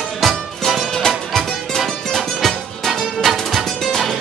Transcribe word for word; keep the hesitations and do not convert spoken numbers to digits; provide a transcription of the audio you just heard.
(no speech)